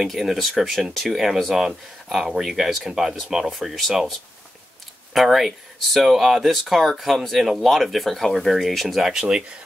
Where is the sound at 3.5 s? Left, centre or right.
Centre.